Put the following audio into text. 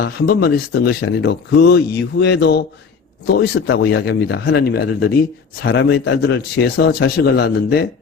한 번만 있었던 것이 아니라 그 이후에도 또 있었다고 이야기합니다. 하나님의 아들들이 사람의 딸들을 취해서 자식을 낳았는데.